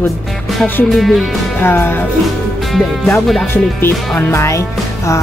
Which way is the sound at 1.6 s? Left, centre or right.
Left.